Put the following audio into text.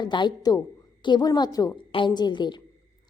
দায়িত্ব কেবলমাত্র অ্যাঞ্জেলদের।